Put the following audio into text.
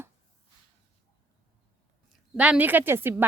ด้านนี้ก็70 บาท